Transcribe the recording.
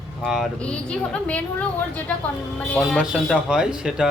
আর EEG হলো main হলো ওর যেটা মানে কনভার্সনটা হয় সেটা।